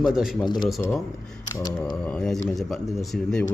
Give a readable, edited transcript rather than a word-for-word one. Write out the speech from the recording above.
마당씩 만들어서 해야지만 이제 만들어지는데 요거.